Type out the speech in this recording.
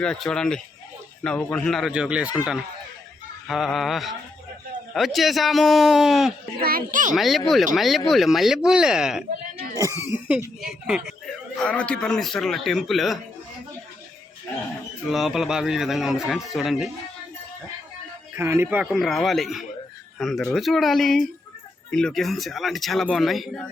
చూడండి, నవ్వుకుంటున్నారు, జోకులు వేసుకుంటాను. వచ్చేసాము. మల్లెపూలు మల్లెపూలు మల్లెపూలు. పార్వతీ పరమేశ్వరుల టెంపుల్ లోపల భాగం ఈ విధంగా ఉంది ఫ్రెండ్స్, చూడండి. కాణిపాకం రావాలి, అందరూ చూడాలి. ఈ లొకేషన్ చాలా అంటే చాలా బాగున్నాయి.